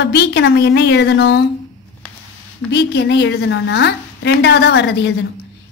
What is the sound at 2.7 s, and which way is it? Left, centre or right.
A woman's voice, left.